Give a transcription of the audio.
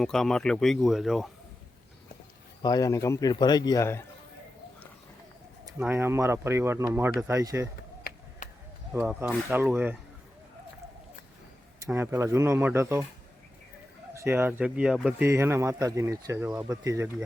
કામ આટલે પૂગ્યું છે. જો, પાયાને કમ્પ્લીટ ભરાઈ ગયા છે. અહીંયા અમારા પરિવારનો મઢ થાય છે. તો આ કામ ચાલુ છે. અહીંયા પહેલાં જૂનો મઢ હતો, પછી આ જગ્યા બધી છે ને માતાજીની જ છે. જો, આ બધી જગ્યા.